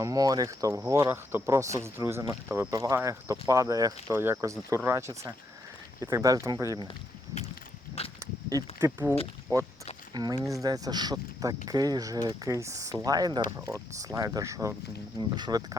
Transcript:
Морі, хто в горах, хто просто з друзями, хто випиває, хто падає, хто якось дурачиться і так далі, тому подібне. І, типу, от мені здається, що такий же якийсь слайдер, от слайдер, що швидка.